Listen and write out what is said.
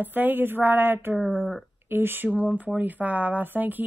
I think it's right after issue 145. I think he